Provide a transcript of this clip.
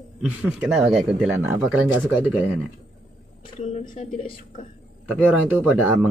Kenapa kayak kuntilanak? Apa kalian nggak suka juga dengannya? Menurut saya tidak suka. Tapi orang itu pada.